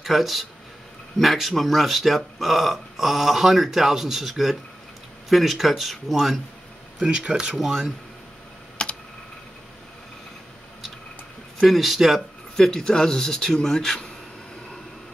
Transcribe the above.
Cuts, maximum rough step, 100 thousandths is good. Finish cuts 1. Finish cuts 1. Finish step, 50 thousandths is too much.